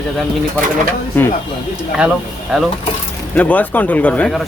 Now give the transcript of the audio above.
দেন mini পারবেন এটা। Hello hello. মানে ভয়েস কন্ট্রোল করবে।